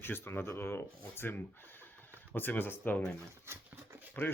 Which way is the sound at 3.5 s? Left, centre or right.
Right.